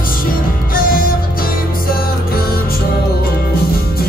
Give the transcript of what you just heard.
Everything was out of control.